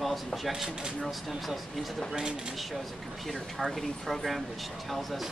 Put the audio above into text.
Involves injection of neural stem cells into the brain, and this shows a computer targeting program which tells us